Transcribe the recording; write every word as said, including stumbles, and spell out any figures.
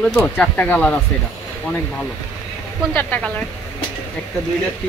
তো চারটা কালার আছে, এটা অনেক ভালো। কোন চারটা কালার? একটা, দুইটা।